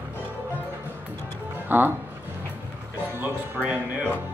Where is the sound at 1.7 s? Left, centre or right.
Right.